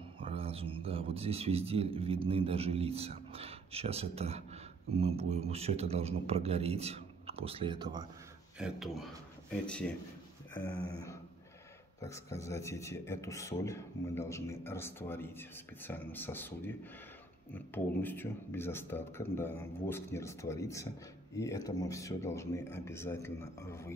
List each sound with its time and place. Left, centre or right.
0.2 s speech: centre
8.5 s a man's voice: centre